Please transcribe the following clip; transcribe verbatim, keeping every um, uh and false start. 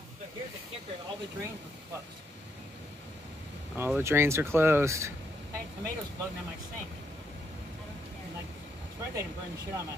But here's the kicker, all the drains were closed. All the drains are closed. I had tomatoes floating in my sink. I don't care. And like, I swear they didn't burn shit on my